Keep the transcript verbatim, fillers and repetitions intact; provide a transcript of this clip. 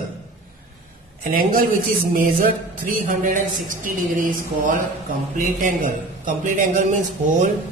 An angle which is measured three hundred sixty degree is called complete angle. Complete angle means whole.